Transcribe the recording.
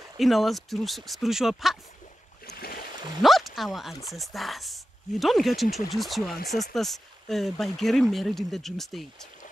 in our spiritual path, not our ancestors. You don't get introduced to your ancestors by getting married in the dream state.